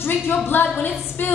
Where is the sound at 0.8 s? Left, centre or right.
Left.